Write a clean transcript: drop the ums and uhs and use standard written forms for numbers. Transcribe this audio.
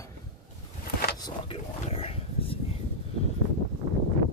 Socket on there. Let's see.